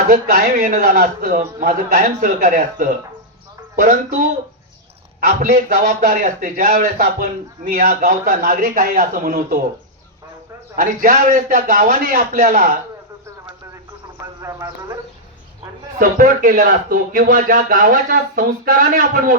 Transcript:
माझं कायम येणं जाणं असतं, माझं कायम सहकार्य असतं, परंतु आपली एक जबाबदारी असते. ज्या वेळेस आपण मी या गावचा नागरिक आहे असं म्हणतो आणि ज्या वेळेस त्या गावाने आपल्याला सपोर्ट केलेला असतो किंवा ज्या गावाच्या संस्काराने आपण मोठे.